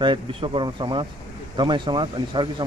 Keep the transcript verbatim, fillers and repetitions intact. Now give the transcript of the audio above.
सायद विश्वकर्मा समाज, दमाई समाज अनि सार्की समाज।